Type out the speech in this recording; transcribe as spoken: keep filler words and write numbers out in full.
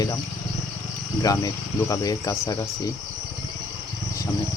এলাম গ্রামের লোকালয়ের কাছাকাছি। সামনে।